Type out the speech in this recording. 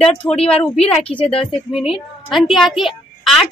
થોડી વાર ઊભી રાખી છે 10 એક મિનિટ, અને ત્યાંથી 8.